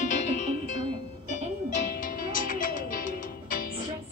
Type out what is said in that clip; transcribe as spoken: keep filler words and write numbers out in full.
Happen anytime, to anyone. Stress.